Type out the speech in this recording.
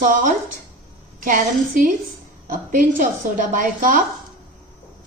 Salt, carom seeds, a pinch of soda bicarb.